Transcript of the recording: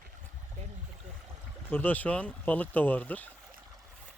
Burada şu an balık da vardır.